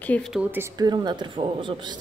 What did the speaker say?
Ik geef toe, het is puur omdat er vogels op staan.